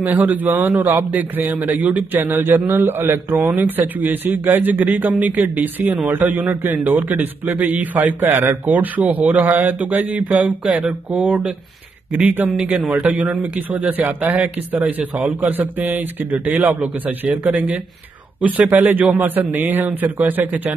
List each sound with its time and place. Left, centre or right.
0.0 s a man's voice: right
10.6 s a man's voice: right
18.8 s a man's voice: right